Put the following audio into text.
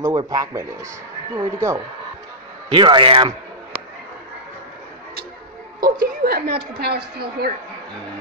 Know where Pac-Man is. Where'd he go? Here I am. Oh, do you have magical powers to teleport?